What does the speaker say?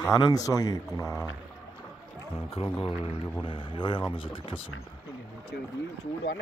가능성이 있구나. 그런 걸 이번에 여행하면서 느꼈습니다.